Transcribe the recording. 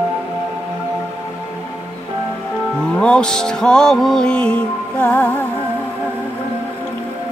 Most holy God.